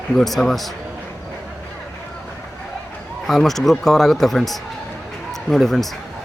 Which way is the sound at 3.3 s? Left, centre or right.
Centre.